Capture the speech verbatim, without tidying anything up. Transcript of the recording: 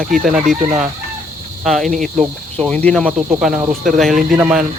Nakita na dito na uh, iniitlog. So hindi na matutukan ng rooster dahil hindi naman.